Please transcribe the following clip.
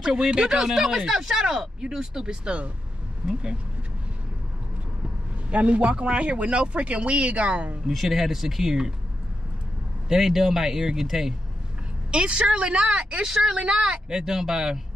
Your wig back on and hush. You do stupid stuff. Shut up. You do stupid stuff. Okay. Got me walking around here with no freaking wig on. You should have had it secured. That ain't done by Eric and Tay. It's surely not. It's surely not. That's done by.